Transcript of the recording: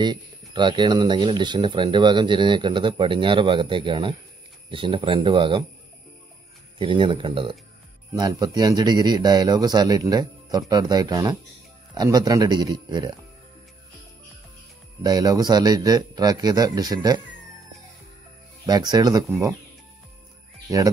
Track ചെയ്യണമെന്നുണ്ടെങ്കിൽ ഡിഷിന്റെ front ഭാഗം തിരിഞ്ഞ് നിൽക്കേണ്ടത് പടിഞ്ഞാറ് ഭാഗത്തേക്കാണ്. ഡിഷിന്റെ ഫ്രണ്ട് ഭാഗം തിരിഞ്ഞ് നിൽക്കേണ്ടത്. 45 ഡിഗ്രി ഡയലോഗ് സാറ്റലൈറ്റിന്റെ തൊട്ടടുത്തായിട്ടാണ് 52 ഡിഗ്രി വരിക. Dialogue satellite track ചെയ്ത ഡിഷിന്റെ ബാക്ക് സൈഡിൽ നിൽക്കുമ്പോൾ ഇടത്.